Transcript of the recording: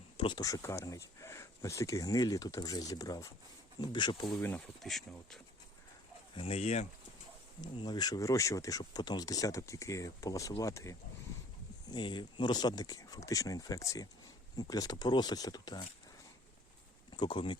Просто шикарний. Ось стільки гнилі тут вже зібрав. Ну, більше половина фактично от гниє. Ну, навіщо вирощувати, щоб потім з десяток тільки поласувати. І, ну, розсадники фактично інфекції. Ну, клястопороз ось тут, кокомікоз.